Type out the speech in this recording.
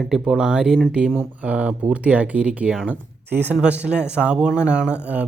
ഇപ്പോൾ ആര്യനും ടീമും പൂർത്തിയാക്കിയിരിക്കുകയാണ്. സീസൺ ഫസ്റ്റിലെ സാബുവണ്ണനാണ്.